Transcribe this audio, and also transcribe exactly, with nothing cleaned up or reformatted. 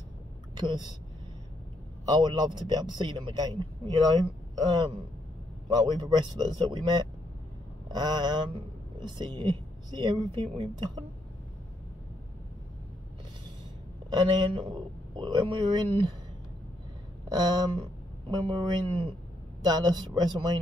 'cause I would love to be able to see them again, you know, um, like with the wrestlers that we met, um, see, see everything we've done. And then when we were in, um, when we were in Dallas WrestleMania.